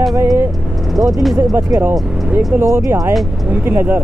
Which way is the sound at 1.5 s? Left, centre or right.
Right.